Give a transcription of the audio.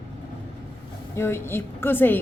요 잎끝에.